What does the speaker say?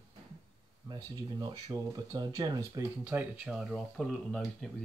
message if you're not sure, but generally speaking, take the charger off, put a little note in it with